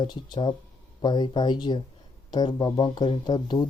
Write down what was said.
चहा पाहिजे तर बाबांकरिता दूध.